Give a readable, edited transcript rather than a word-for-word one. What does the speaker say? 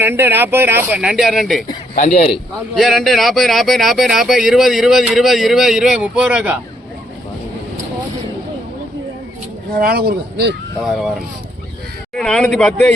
2 40 40 நண்டு யார் நண்டு? கந்தியாரு. ஏ 2 40 40 40 40 20 20 20 20 20 30 ரூபாக்கா. 410.